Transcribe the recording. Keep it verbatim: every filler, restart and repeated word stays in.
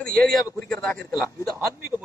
ஏரியாவை குறிக்கிறதாக இருக்கலாம். இது ஆன்மீக.